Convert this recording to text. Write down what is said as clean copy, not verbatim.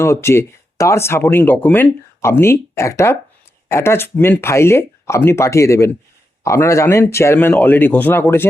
হচ্ছে, তার supporting document আপনি একটা অ্যাটাচমেন্ট ফাইলে আপনি পাঠিয়ে দেবেন। আপনারা জানেন, চেয়ারম্যান অলরেডি ঘোষণা করেছেন।